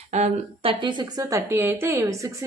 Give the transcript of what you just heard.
36 30 అయితే 6.